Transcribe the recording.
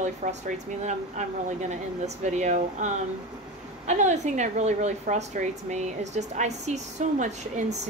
Really frustrates me, and then I'm really going to end this video. Another thing that really, really frustrates me is just I see so much insecurity.